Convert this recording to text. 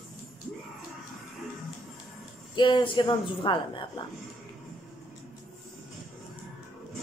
Και σχεδόν τους βγάλαμε απλά.